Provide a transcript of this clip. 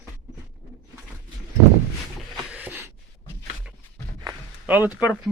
Але тепер.